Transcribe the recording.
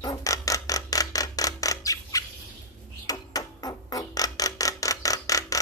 (no speech)